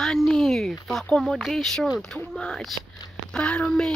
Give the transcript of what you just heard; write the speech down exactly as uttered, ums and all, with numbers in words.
Money for accommodation, too much. Environment.